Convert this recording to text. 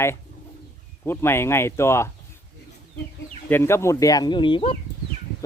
ขุดใหม่ไงตัว เด่นกับหมุดแดงอยู่นี่วัด